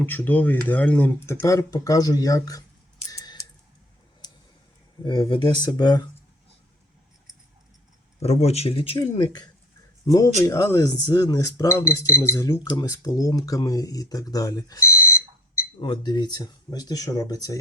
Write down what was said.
Чудовий, ідеальний. Тепер покажу, як веде себе робочий лічильник. Новий, але з несправностями, з глюками, з поломками і так далі. От дивіться, бачите, що робиться.